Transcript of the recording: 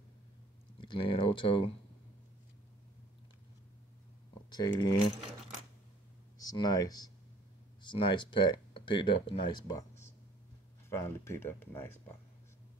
Glenn Otto. Okay then. It's nice. It's a nice pack. I picked up a nice box. Finally picked up a nice box.